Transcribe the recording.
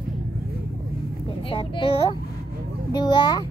Satu, dua.